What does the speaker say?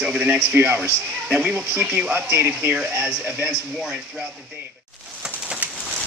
Over the next few hours. Now, we will keep you updated here as events warrant throughout the day.